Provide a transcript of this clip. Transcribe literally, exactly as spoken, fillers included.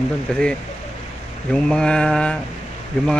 Doon kasi yung mga yung mga.